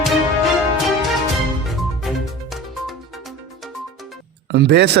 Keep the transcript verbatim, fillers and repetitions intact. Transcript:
Mbese.